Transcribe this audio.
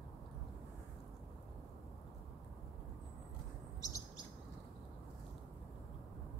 (no speech)